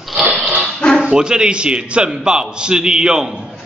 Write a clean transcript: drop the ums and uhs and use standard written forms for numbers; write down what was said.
我这里写正报是利用。